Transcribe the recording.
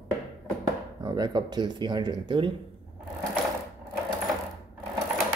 Now we're back up to 330.